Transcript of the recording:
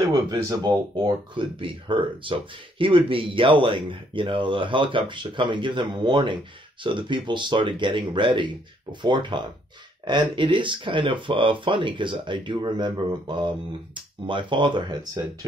They were visible or could be heard. So he would be yelling, you know, the helicopters are coming, give them warning. So the people started getting ready before time. And it is kind of funny because I do remember my father had said too.